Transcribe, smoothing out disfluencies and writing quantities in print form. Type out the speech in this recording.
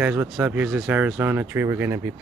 Guys, what's up? Here's this Arizona tree we're going to be